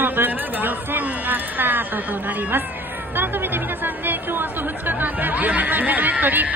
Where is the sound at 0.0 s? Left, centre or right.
Right.